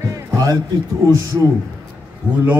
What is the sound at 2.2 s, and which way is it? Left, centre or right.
Speech, centre.